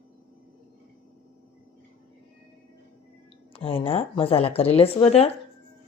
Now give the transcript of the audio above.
એના મસાલા કરી લેશું બધા.